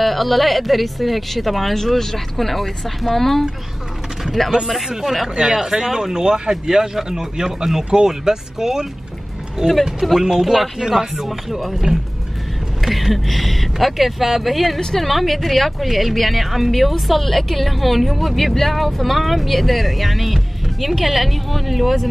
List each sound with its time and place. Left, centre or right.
0.0 s a woman's voice: centre
4.8 s speech: centre
7.4 s speech: centre
10.4 s a woman's voice: centre
11.9 s speech: right
12.8 s a woman's voice: centre